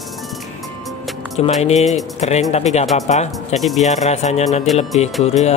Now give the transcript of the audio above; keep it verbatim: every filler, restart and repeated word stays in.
Cuma ini kering tapi gak apa-apa. Jadi biar rasanya nanti lebih gurih.